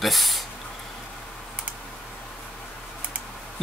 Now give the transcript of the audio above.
です。